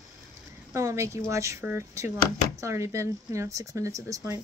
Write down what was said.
I won't make you watch for too long. It's already been, 6 minutes at this point.